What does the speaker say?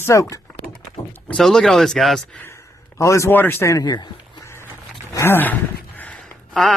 Soaked. So look at all this, guys. All this water standing here. I